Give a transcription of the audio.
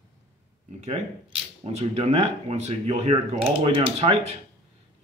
Okay, once we've done that, you'll hear it go all the way down tight.